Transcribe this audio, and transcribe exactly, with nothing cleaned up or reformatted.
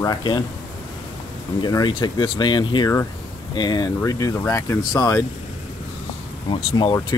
Rack in. I'm getting ready to take this van here and redo the rack inside. I want smaller two.